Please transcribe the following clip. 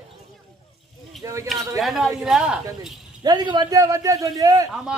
எதுக்கு வந்தே வந்தே சொல்லி? ஆமா.